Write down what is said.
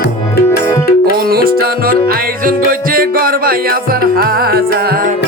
অনুষ্ঠানর আয়োজন গইজ্জে ঘর ভাই হাজার হাজার।